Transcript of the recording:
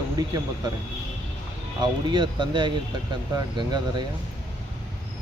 ಹುಡುಕ್ಕೊಂಬರ್ತಾರೆ. ಆ ಹುಡುಗಿಯ ತಂದೆ ಆಗಿರ್ತಕ್ಕಂಥ ಗಂಗಾಧರಯ್ಯ.